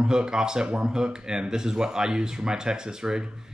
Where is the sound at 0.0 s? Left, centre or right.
Centre.